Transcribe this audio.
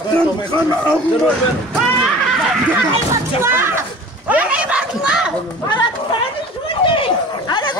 عباد الله، عباد الله، أنا.